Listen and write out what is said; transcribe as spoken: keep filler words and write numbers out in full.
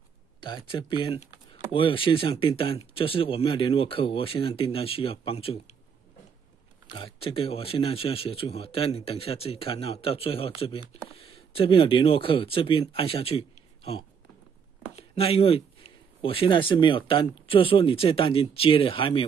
来这边，我有线上订单，就是我们要联络客户，我线上订单需要帮助。来，这个我现在需要协助哈，但你等一下自己看，那到最后这边，这边有联络客，这边按下去，哦。那因为我现在是没有单，就是说你这单已经接了，还没。